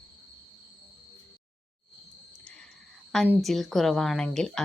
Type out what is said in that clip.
5-ൽ കുറവാണെങ്കിൽ.